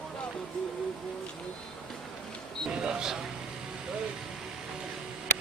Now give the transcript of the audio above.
Dobrze.